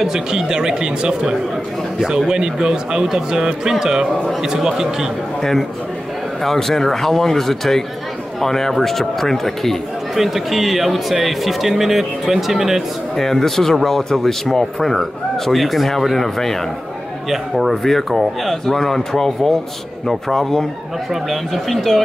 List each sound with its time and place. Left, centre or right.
0.1 s speech: centre
5.4 s speech: centre
10.1 s speech: centre
13.1 s speech: centre
17.3 s speech: centre